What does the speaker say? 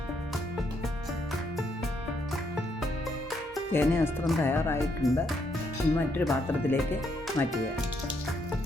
ചേനവസ്ത്രം തയ്യാറായിട്ടുണ്ട്. മറ്റൊരു പാത്രത്തിലേക്ക് മാറ്റുകയാണ്.